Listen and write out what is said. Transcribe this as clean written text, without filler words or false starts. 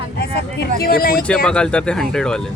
ऐसा फिरकी वाला है. ते पुढचे बघाल तर ते 100वाले.